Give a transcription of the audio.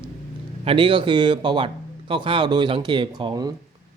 อันนี้ก็คือประวัติคร่าวๆโดยสังเขปของ